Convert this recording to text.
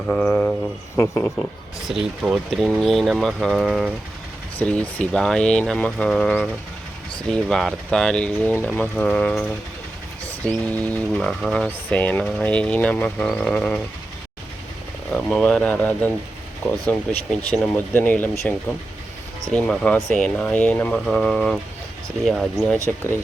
శ్రీ పోత్రిణ్యై నమః. శ్రీ శివాయై నమః. శ్రీ వార్తాళ్యై నమః. శ్రీ మహాసేనాయై నమః. అమ్మవారి ఆరాధన కోసం పుష్పించిన ముద్ద నీలం శంఖం శ్రీ మహాసేనాయై నమః. శ్రీ ఆజ్ఞాచక్రే.